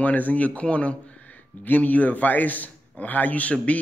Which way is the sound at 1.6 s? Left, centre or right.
Left.